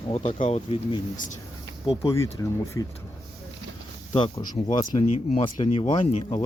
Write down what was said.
Отака от відмінність. По повітряному фільтру. Також в масляній ванні, але.